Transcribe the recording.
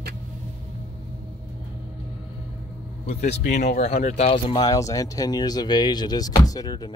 With this being over 100,000 miles and 10 years of age, it is considered an